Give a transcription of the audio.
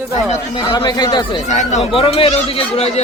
আরামে খাইতেছে, বড় মেয়ের ওদিকে ঘুরাই।